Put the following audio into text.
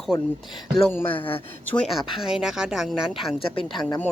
คนลงมาช่วยอาบให้นะคะ ดังนั้นถังจะเป็นถังน้ำมนต์